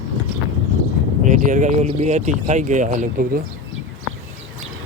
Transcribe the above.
રેઢિયાર ગાય ઓલી બે હતી, ખાઈ ગયા લગભગ તો.